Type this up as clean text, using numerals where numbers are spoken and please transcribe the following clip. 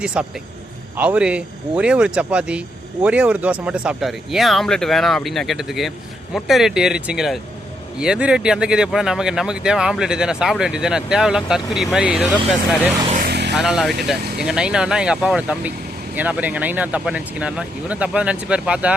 சாப்பிட்டேன். அவர் ஒரே ஒரு சப்பாத்தி ஒரே ஒரு தோசை மட்டும் சாப்பிட்டாரு. ஏன் ஆம்லெட் வேணாம் அப்படின்னு நான் கேட்டதுக்கு முட்டை ரேட்டு ஏறிச்சுங்கிறாரு. எது ரேட்டு எந்த கதையை போனால் நமக்கு தேவை ஆம்லெட்டு தானே, சாப்பிட வேண்டியது தானே, தேவையில்லாம தற்குறி மாதிரி ஏதோ பேசினாரு. அதனால் நான் விட்டுட்டேன். எங்கள் நைனானா எங்கள் அப்பாவோட தம்பி. ஏன்னா அப்புறம் எங்கள் நைனா தப்பாக நினச்சிக்கினாருன்னா இவரும் தப்பாக நினச்சிப்பார் பார்த்தா.